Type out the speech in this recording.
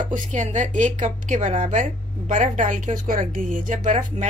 उसके अंदर 1 कप के बराबर बर्फ़ डाल के उसको रख दीजिए। जब बर्फ़ मेल्ट